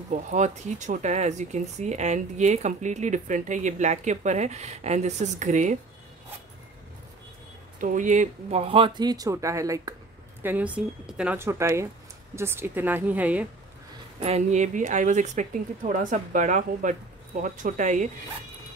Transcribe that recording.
बहुत ही छोटा है as you can see, and ये कम्प्लीटली डिफरेंट है। ये ब्लैक के ऊपर है and this is grey. तो ये बहुत ही छोटा है, like can you see कितना छोटा है ये, जस्ट इतना ही है ये। एंड ये भी I was expecting कि थोड़ा सा बड़ा हो, बट बहुत छोटा है ये।